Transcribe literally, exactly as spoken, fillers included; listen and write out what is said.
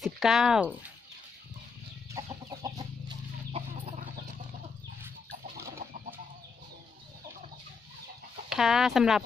สิบเก้า ค่ะสำหรับ